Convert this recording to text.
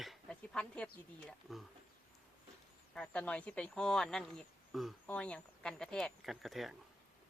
แต่ที่พันเทปดีๆล่ะ แต่หน่อยที่ไปห่อนั่นอีก ห่ออย่างกันกระแทก กันกระแทก